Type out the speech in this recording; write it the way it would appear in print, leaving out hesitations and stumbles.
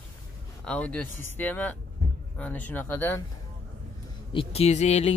Audio sistema mana shunaqadan 250.